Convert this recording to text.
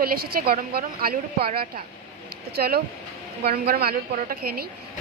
চলে এসেছে গরম গরম আলুর পরোটা। তো চলো গরম গরম আলুর পরোটা খেয়ে নিই।